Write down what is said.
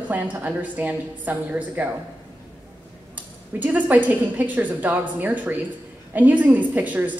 Plan to Understand some years ago. We do this by taking pictures of dogs near trees and using these pictures.